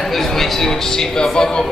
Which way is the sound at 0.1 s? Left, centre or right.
Centre.